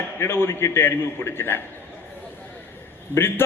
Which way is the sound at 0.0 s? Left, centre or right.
Left.